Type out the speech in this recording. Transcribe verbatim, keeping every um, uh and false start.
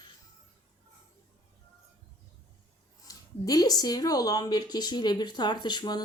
Dili sivri olan bir kişiyle bir tartışmanın.